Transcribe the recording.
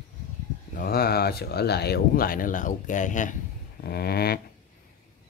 Nó sửa lại uốn lại nữa là ok ha.